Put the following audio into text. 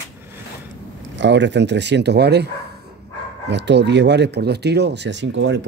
Ahora está en 300 bares. Gastó 10 bares por dos tiros, o sea 5 bares por